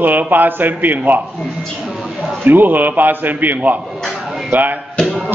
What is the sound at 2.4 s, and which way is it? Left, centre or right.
A man's voice, right.